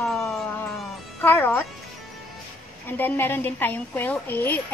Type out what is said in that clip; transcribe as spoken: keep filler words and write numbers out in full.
Uh, carrot. And then, meron din tayong quail egg.